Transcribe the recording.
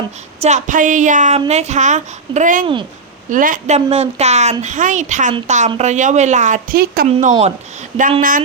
จะพยายามนะคะเร่งและดำเนินการให้ทันตามระยะเวลาที่กำหนด ดังนั้น